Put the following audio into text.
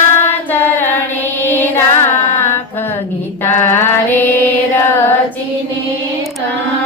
ચરણે રાખ, ગીતા રે રચીને.